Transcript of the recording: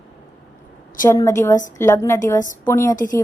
જન્મદિવસ, લગ્ન દિવસ, પુણ્યતિથિ.